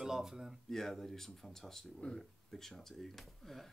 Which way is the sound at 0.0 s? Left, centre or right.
Centre.